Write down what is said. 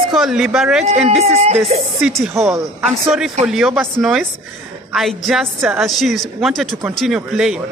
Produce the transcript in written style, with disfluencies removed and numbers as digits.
Called Liberec, and this is the city hall. I'm sorry for Lioba's noise. I just, she wanted to continue playing.